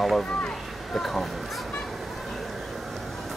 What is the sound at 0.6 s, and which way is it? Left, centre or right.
Children playing, centre.